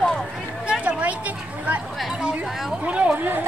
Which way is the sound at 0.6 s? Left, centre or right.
Right.